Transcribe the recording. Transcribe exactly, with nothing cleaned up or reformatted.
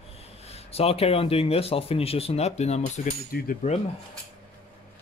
So I'll carry on doing this. I'll finish this one up. Then I'm also gonna do the brim.